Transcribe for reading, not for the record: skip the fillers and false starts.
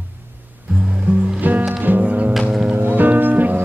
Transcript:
You smile.